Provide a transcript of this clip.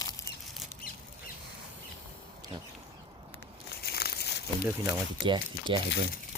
ครับ เบิ่งเด้อพี่น้องว่าสิแกะให้เบิ่ง